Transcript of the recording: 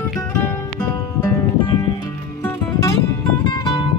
(no speech)